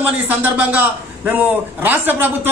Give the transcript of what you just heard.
ఈ సందర్భంగా మేము రాష్ట్ర ప్రభుత్వం.